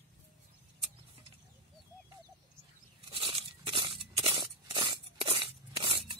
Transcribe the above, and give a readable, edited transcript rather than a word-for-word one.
(no speech)